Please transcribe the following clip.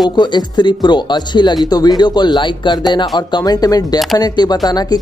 Poco X3 Pro अच्छी लगी तो वीडियो को लाइक कर देना और कमेंट में डेफिनेटली बताना कि।